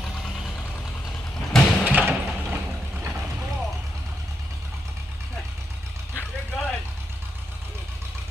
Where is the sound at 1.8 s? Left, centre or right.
Right.